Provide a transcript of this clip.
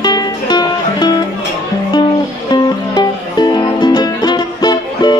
(no speech)